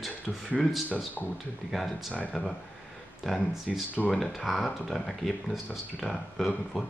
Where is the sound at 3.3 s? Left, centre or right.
Centre.